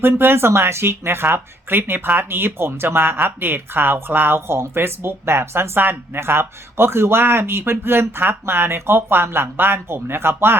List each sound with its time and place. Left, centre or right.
0.0 s speech: right